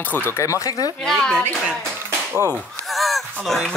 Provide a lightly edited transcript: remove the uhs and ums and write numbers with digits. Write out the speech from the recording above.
Goed, oké. Mag ik nu? Nee, ik ben. Oh. Hallo.